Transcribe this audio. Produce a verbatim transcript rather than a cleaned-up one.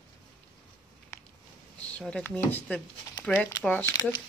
So that means the bread basket.